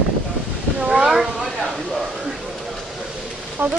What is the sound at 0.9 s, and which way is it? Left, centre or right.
Cat, centre.